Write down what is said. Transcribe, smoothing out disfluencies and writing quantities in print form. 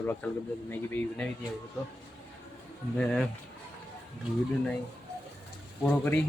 Blog ચાલુ કરી દીધો, મેગી બેગી બનાવી હતી એવું તો. અને વિડીયોને પૂરો કરી.